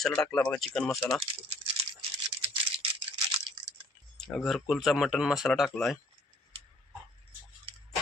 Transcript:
मसाला टाकला बघा, चिकन मसाला. घरकुलचा मटन मसाला टाकलाय.